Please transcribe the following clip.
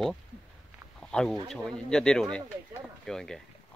아이고, 저 이제 내려오네. 이런 게.